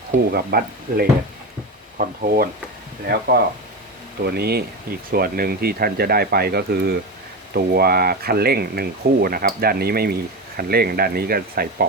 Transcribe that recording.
คู่กับ brushless control แล้วก็ ตัวนี้อีกส่วนหนึ่งที่ท่านจะได้ไปก็คือตัวคันเร่งหนึ่งคู่นะครับ ด้านนี้ไม่มีคันเร่ง ด้านนี้ก็ใส่ปลอก